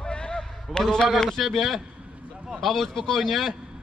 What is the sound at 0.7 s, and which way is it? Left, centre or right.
A man's voice, centre.